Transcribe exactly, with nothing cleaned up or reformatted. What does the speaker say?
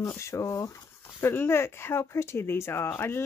I'm not sure. But look how pretty these are. I